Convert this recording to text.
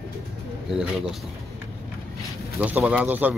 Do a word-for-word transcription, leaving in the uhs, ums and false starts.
ये देख लो दोस्तों। दोस्तों बताना दोस्तों।